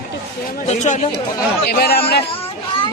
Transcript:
তো চলো এবার আমরা।